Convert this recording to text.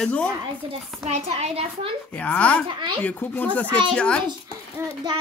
Also das zweite Ei davon. Ja, wir gucken uns das jetzt hier an. Da.